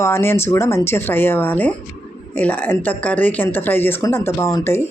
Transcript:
Onions కూడా మంచిగా fry అవ్వాలి. ఇలా ఎంత కర్రీకి ఎంత ఫ్రై చేసుకుంటే అంత బాగుంటాయి.